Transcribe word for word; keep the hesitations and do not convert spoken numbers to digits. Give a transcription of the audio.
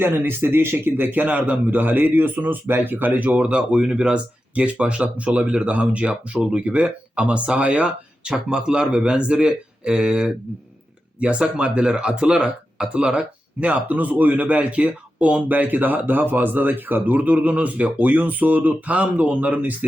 İstediği şekilde kenardan müdahale ediyorsunuz. Belki kaleci orada oyunu biraz geç başlatmış olabilir, daha önce yapmış olduğu gibi. Ama sahaya çakmaklar ve benzeri e, yasak maddeler atılarak atılarak ne yaptınız? Oyunu belki on, belki daha daha fazla dakika durdurdunuz ve oyun soğudu. Tam da onların istediği.